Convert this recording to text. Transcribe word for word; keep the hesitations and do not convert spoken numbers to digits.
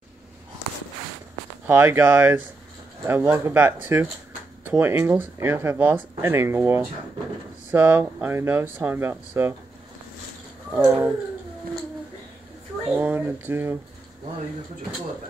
Hi guys, and welcome back to Toy Angles, Angle Voss, and Angle World. So, I know it's time about, so, um, I want to do. Lana, you can put your foot back.